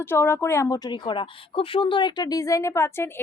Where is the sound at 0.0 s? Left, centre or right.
Left.